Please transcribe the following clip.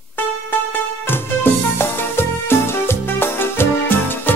(no speech)